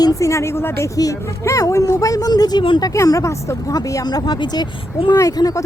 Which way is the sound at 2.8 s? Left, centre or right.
Left.